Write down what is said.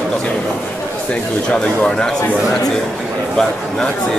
Talking about saying to each other, you are a Nazi, you are a Nazi, but Nazi.